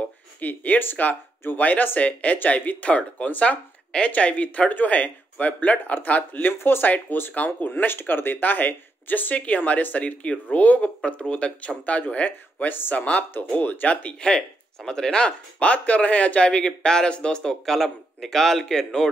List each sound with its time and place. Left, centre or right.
0.4 s speech: left
6.6 s speech: left
7.3 s speech: left
7.7 s speech: left
14.2 s a man's voice: centre